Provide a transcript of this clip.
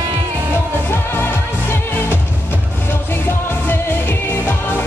用的穿行，用心壮志一。